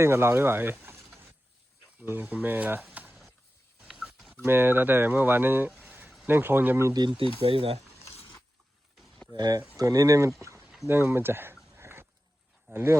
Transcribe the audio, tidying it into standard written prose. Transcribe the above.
ล่นกับเราหรือเปล่าเฮ้ย นี่คุณแม่นะ แม่ตั้งแต่เมื่อวานนี้ เล่นโคลนจะมีดินติดไว้อยู่นะ แต่ตัวนี้เนี่ยมัน เรื่องมันจะ หาเรื่อง